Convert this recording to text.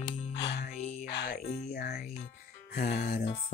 E I E I E I had a.